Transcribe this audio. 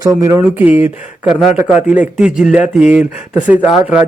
मिरवणुकीत कर्नाटकातील 31 जिल्ह्यातील तसेच 8 राज्य.